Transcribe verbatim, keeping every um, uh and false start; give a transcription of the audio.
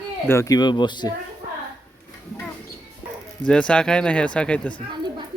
দেখো কিভাবে বসছে, যে চা খায় না হ্যাঁ চা খাইতেছে।